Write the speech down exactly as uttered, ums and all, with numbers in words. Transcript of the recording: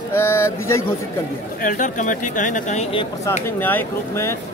विजयी घोषित कर दिया। तो एल्डर कमेटी कहीं ना कहीं एक प्रशासनिक न्यायिक रूप में।